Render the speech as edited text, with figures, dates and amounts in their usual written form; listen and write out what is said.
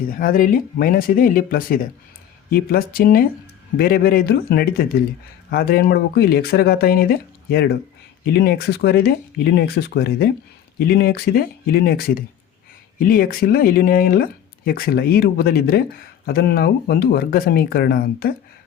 ಇದೆ. ಆದರೆ ಇಲ್ಲಿ ಮೈನಸ್ ಇದೆ, ಇಲ್ಲಿ ಪ್ಲಸ್ ಇದೆ. ಈ ಪ್ಲಸ್ ಚಿಹ್ನೆ ಬೇರೆ ಬೇರೆ ಇದ್ದರೂ ನಡೀತೈತೆ ಇಲ್ಲಿ. ಆದರೆ ಏನು ಮಾಡಬೇಕು? ಇಲ್ಲಿ ಎಕ್ಸರ ಘಾತ ಏನಿದೆ? ಎರಡು. ಇಲ್ಲಿನೂ ಎಕ್ಸ್ ಸ್ಕ್ವೇರ್ ಇದೆ, ಇಲ್ಲಿನೂ ಎಕ್ಸ್ ಸ್ಕ್ವೇರ್ ಇದೆ, ಇಲ್ಲಿನೂ ಎಕ್ಸ್ ಇದೆ, ಇಲ್ಲಿನೂ ಎಕ್ಸ್ ಇದೆ. ಇಲ್ಲಿ ಎಕ್ಸ್ ಇಲ್ಲ, ಇಲ್ಲಿನೂ ಏನಿಲ್ಲ, ಎಕ್ಸ್ ಇಲ್ಲ. ಈ ರೂಪದಲ್ಲಿದ್ದರೆ ಅದನ್ನು ನಾವು ಒಂದು ವರ್ಗ ಸಮೀಕರಣ ಅಂತ.